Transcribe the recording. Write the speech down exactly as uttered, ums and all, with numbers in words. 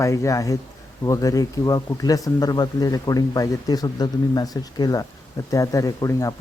पाहिजे आहेत वगैरे किंवा कुठल्या संदर्भातले रेकॉर्डिंग पाहिजे ते सुद्धा तुम्ही मेसेज केला तर त्या त्या रेकॉर्डिंग आपण.